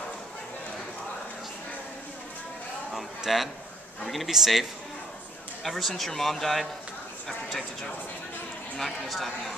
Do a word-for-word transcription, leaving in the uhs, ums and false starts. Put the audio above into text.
Um, Dad, are we gonna be safe? Ever since your mom died, I've protected you. I'm not gonna stop now.